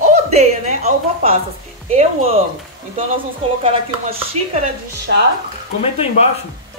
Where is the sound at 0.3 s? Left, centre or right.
Right.